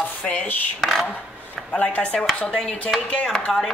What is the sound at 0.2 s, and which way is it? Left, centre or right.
Speech, left.